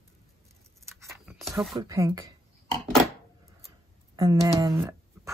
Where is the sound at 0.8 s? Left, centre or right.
Centre.